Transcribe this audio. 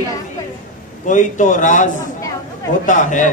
कोई तो राज होता है।